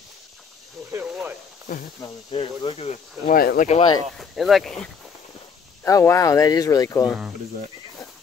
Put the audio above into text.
What? No, here, look at this. What? Look at what? Look. Oh wow, that is really cool. What is that?